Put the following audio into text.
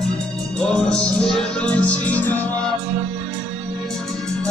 Por cielos y mares.